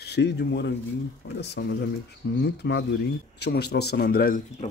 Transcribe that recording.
Cheio de moranguinho. Olha só, meus amigos, muito madurinho. Deixa eu mostrar o San Andrés aqui pra